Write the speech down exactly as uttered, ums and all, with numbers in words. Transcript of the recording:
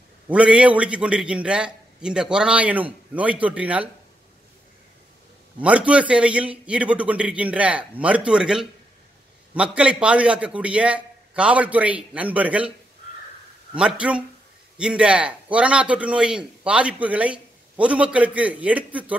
உலகையே உலுக்கிக் கொண்டிருக்கின்ற இந்த கொரோனா எனும் நோய் தொற்றினால் மருத்துவ சேவையில் ஈடுபட்டுக் கொண்டிருக்கின்ற மருத்துவர்கள், மக்களை பாதுகாக்கக்கூடிய காவல்துறை நண்பர்கள் மற்றும் இந்த கொரோனா தொற்று நோயின் பாதிப்புகளை பொதுமக்களுக்கு எடுத்து.